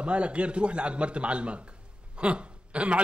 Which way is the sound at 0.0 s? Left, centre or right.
Right.